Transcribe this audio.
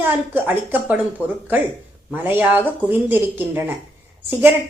அளிக்கப்படும் பொருட்கள் மலையாக குவிந்திருக்கின்றன. சிகரெட்.